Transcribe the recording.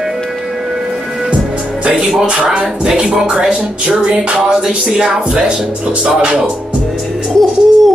They keep on trying, they keep on crashing. Jury and cars, they see how I'm flashing. Look, star go. Woo-hoo.